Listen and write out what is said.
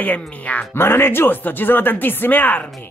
È mia. Ma non è giusto, ci sono tantissime armi.